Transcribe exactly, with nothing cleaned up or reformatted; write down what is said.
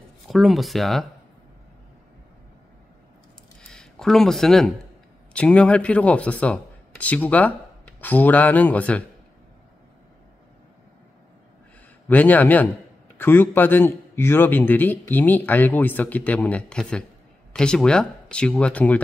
콜럼버스야. 콜럼버스는 증명할 필요가 없었어. 지구가 구라는 것을. 왜냐하면 교육받은 유럽인들이 이미 알고 있었기 때문에. that을. that이 뭐야? 지구가 둥글다.